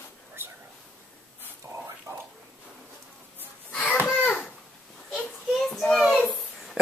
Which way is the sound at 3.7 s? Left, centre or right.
Left.